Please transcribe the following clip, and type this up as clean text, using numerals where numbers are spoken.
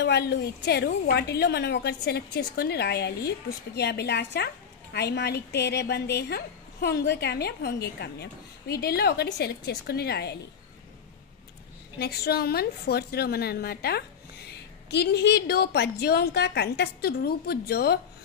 వాళ్ళు ఇచ్చారు. వాటిల్లో మనం ఒకటి సెలెక్ట్ చేసుకొని రాయాలి. పుష్పకి అభిలాష, I Malik Tere బందేహం, హోంగే కామ్యాబ్ హోంగే కామ్యాబ్, వీటిల్లో ఒకటి సెలెక్ట్ చేసుకొని రాయాలి. Next Roman, fourth Roman అనమాట. కిన్హి do పద్యోం కా కంఠస్థ రూపు జో.